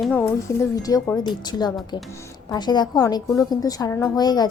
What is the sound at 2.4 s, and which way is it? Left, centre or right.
A woman's voice, centre.